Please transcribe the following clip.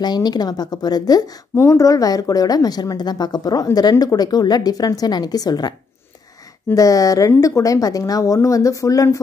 இன்றைக்கி நம்ம பார்க்க போகிறது 3 ரோல் வயர் கூடையோட மெஷர்மெண்ட் தான் பார்க்க போகிறோம். இந்த ரெண்டு கூடைக்கும் உள்ள டிஃப்ரென்ஸை நான் இன்றைக்கி சொல்கிறேன். இந்த ரெண்டு கூடையும் பார்த்தீங்கன்னா ஒன்று வந்து ஃபுல் அண்ட்